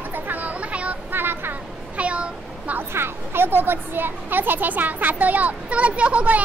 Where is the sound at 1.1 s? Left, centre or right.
Right.